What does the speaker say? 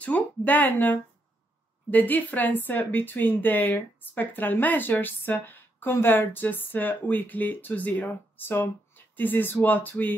2, then the difference between their spectral measures converges weakly to zero. So this is what we